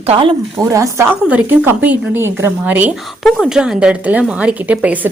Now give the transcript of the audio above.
காலம் பூரா சாகும் வரைக்கும் கம்பெனிங்கிற மாதிரி பூங்குன்றம் அந்த இடத்துல மாறிக்கிட்டு பேசுறாங்க.